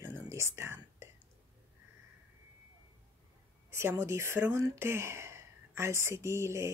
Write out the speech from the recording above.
Non distante. Siamo di fronte al sedile.